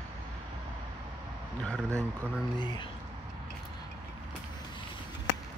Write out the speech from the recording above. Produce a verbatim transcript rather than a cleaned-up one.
Гарненько на неї.